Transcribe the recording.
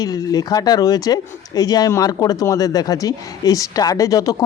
লেখাটা রয়েছে, এই যে আমি মার্ক করে তোমাদের দেখাচ্ছি, এই স্টার্টে যতক্ষণ।